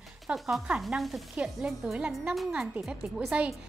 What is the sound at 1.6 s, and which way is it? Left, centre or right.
A woman's voice, centre.